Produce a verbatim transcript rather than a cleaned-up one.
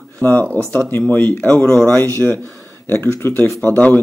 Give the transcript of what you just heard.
Na ostatniej mojej Eurorajzie, jak już tutaj wpadały.